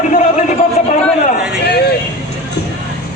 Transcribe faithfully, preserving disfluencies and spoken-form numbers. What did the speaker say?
রাজনীতি করতে পারবে না।